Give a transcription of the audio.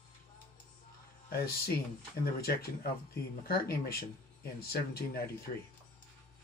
As seen in the rejection of the Macartney Mission in 1793.